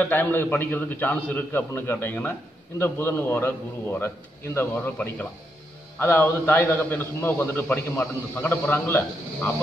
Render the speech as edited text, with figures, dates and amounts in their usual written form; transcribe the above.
டைமில் படிக்கிறதுக்கு சான்ஸ் இருக்குது அப்படின்னு கேட்டிங்கன்னா இந்த புதன் ஓரை குரு ஓரை இந்த ஓரை படிக்கலாம். அதாவது தாய் தகப்பன் என்ன சும்மா உட்காந்துட்டு படிக்க மாட்டேன்னு சங்கடப்படுறாங்களே, அப்போ.